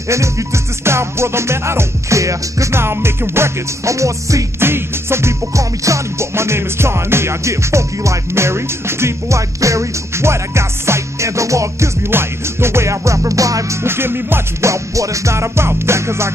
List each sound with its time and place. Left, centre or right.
0.8 s music: right
2.8 s music: right
4.6 s music: right
12.1 s music: right
13.8 s music: right
14.7 s music: right